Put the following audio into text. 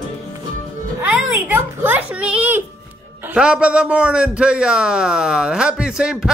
Ellie, don't push me. Top of the morning to ya. Happy St.